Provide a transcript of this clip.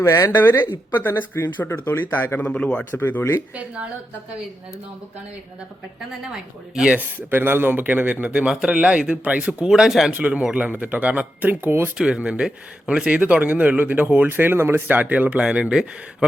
വേണ്ടവര് ഇപ്പൊ തന്നെ സ്ക്രീൻഷോട്ട് എടുത്തോളി, താഴെ നമ്പറിൽ വാട്സപ്പ് ചെയ്തോളി. പെരുന്നാൾ ഇതൊക്കെ വരുന്നത്, നോമ്പൊക്കെയാണ് വരുന്നത്. അപ്പൊ പെട്ടെന്ന് തന്നെ വാങ്ങിക്കോളൂ. യെസ്, പെരുന്നാൾ നോമ്പൊക്കെയാണ് വരുന്നത്. മാത്രമല്ല ഇത് പ്രൈസ് കൂടാൻ ചാൻസ് ഉള്ള ഒരു മോഡലാണ് കേട്ടോ. കാരണം അത്രയും കോസ്റ്റ് വരുന്നുണ്ട്. നമ്മൾ ചെയ്ത് തുടങ്ങുന്നേ ഉള്ളൂ. ഇതിന്റെ ഹോൾസെയിൽ നമ്മൾ സ്റ്റാർട്ട് ചെയ്യാനുള്ള പ്ലാൻ ഉണ്ട്. അപ്പോൾ.